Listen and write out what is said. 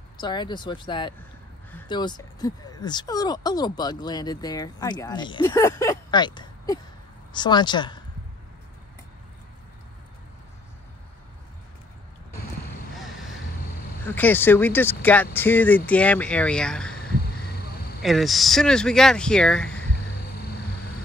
Sorry, I just switched that. There was a little bug landed there. I got it. Yeah. All right. Sláinte. Okay, so we just got to the dam area, and as soon as we got here,